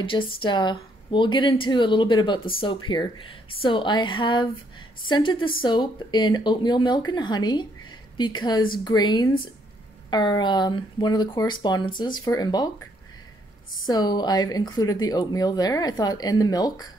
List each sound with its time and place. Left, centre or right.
0.0 s speech: left
13.8 s speech: centre